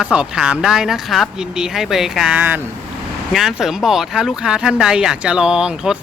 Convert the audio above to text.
สอบถามได้นะครับ ยินดีให้บริการ งานเสริมเบาะถ้าลูกค้าท่านใดอยากจะลองทด